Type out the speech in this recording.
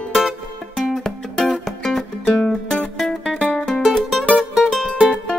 (no speech)